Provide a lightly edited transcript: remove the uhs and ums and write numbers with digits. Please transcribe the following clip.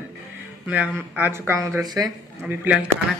मैं आ चुका हूँ उधर से। अभी फ़िलहाल खाना।